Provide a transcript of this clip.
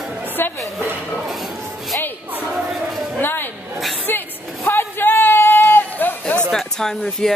7, 8, 9, 600. It's that time of year.